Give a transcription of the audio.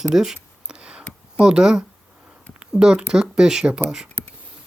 O da 4 kök 5 yapar.